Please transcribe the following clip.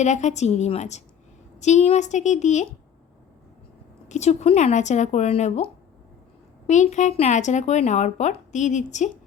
রাখা চিংড়ি মাছ। চিংড়ি মাছটাকে দিয়ে কিছুক্ষণ নাড়াচাড়া করে নেব। মিনিট খানেক নাড়াচাড়া করে নেওয়ার পর দিয়ে দিচ্ছি।